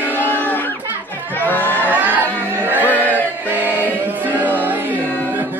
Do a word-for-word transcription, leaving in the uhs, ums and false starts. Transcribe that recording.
Happy birthday to you.